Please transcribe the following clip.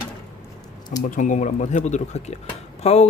한번 점검을 한번 해보도록 할게요. 파워.